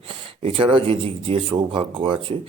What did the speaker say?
এছাড়াও যে দিক দিয়ে সৌভাগ্য আছে।